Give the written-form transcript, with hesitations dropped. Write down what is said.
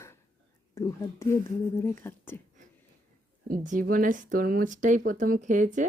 দু হাত দিয়ে ধরে ধরে খাচ্ছে। জীবনে তরমুজটাই প্রথম খেয়েছে।